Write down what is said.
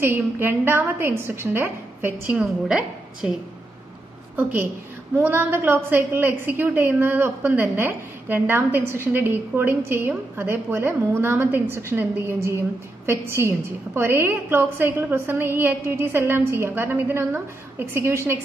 ചെയ്യും? രണ്ടാമത്തെ ഇൻസ്ട്രക്ഷന്റെ ഫെച്ചിങ്ങും കൂടെ ചെയ്യും. ഓക്കെ, മൂന്നാമത്തെ ക്ലോക്ക് സൈക്കിളിൽ എക്സിക്യൂട്ട് ചെയ്യുന്നതൊപ്പം തന്നെ രണ്ടാമത്തെ ഇൻസ്ട്രക്ഷന്റെ ഡീകോഡിംഗ് ചെയ്യും, അതേപോലെ മൂന്നാമത്തെ ഇൻസ്ട്രക്ഷൻ എന്ത് ചെയ്യുകയും ചെയ്യും? ഫെച്ച് ചെയ്യുകയും ചെയ്യും. അപ്പോൾ ഒരേ ക്ലോക്ക് സൈക്കിൾ പ്രോസസറിന് ഈ ആക്ടിവിറ്റീസ് എല്ലാം ചെയ്യാം. കാരണം ഇതിനൊന്നും എക്സിക്യൂഷൻ.